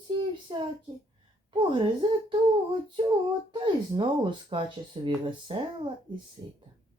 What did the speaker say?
Всякі, погризе того, цього та й знову скаче собі весела і сита.